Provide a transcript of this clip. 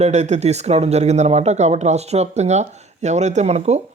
అయితే తీసుకురావడం జరిగిందనమాట. కాబట్టి రాష్ట్ర వ్యాప్తంగా ఎవరైతే మనకు